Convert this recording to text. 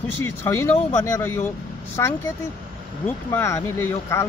खुसी छैनौँ भनेर यो साङ्केतिक रूपमा हामीले यो कालो।